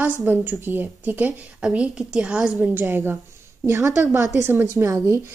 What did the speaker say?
बन चुकी है, ठीक है, अब ये कितिहास बन जाएगा। यहाँ तक बातें समझ में आ गई।